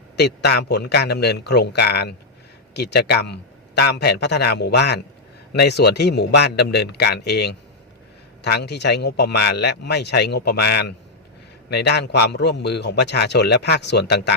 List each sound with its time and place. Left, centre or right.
0.2 s a man's voice: left